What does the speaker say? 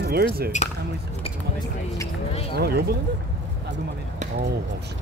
Where is it? Family school, Loma Linda. Oh, Yorba Linda? Loma Linda. Oh.